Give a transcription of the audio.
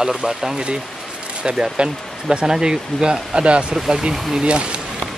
Alur batang, jadi kita biarkan. Sebelah sana aja juga ada serut lagi, ini dia.